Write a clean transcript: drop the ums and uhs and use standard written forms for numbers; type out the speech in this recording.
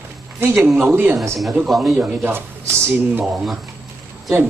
啲認老啲人啊，成日都講呢樣嘢就善忘啊，即係。